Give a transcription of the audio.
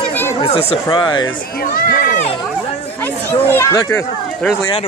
It's a surprise. Look, there's Leandro.